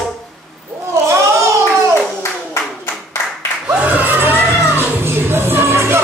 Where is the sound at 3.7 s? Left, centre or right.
Right.